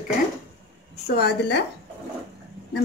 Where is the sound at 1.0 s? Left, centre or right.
Left.